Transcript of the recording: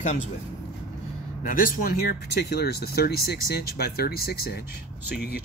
Comes with. Now this one here in particular is the 36 inch by 36 inch, so you get